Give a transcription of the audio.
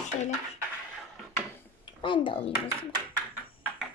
Şeyler. Ben de alayım o zaman.